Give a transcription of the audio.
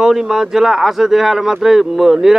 आउने मान्छेलाई आशा देखाएर मात्रै।